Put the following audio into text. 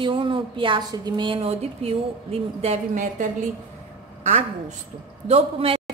Uno piace di meno o di più, devi metterli a gusto. Dopo.